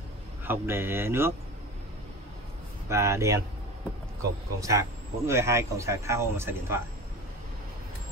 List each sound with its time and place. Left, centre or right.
0.5 s speech: centre
2.9 s speech: centre